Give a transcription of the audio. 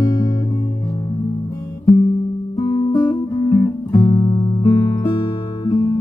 (no speech)